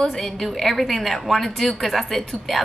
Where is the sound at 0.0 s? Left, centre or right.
Centre.